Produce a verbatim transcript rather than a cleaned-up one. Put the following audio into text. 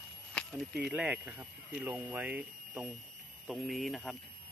อันนี้ปีแรกนะครับ ที่ลงไว้ตรงตรงนี้นะครับ